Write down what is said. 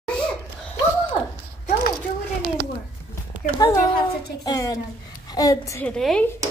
Mama, don't do it anymore. Here, Hello. Have to take this down. And today